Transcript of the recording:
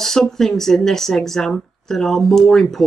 Some things in this exam that are more important.